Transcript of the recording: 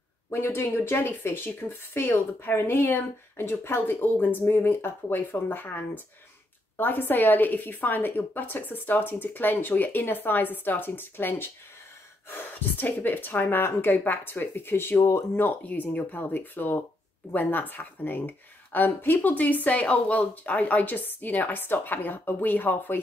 When you're doing your jellyfish, you can feel the perineum and your pelvic organs moving up away from the hand. Like I say earlier, if you find that your buttocks are starting to clench or your inner thighs are starting to clench, just take a bit of time out and go back to it, because you're not using your pelvic floor when that's happening. People do say, oh, well, I just, you know, I stop having a wee halfway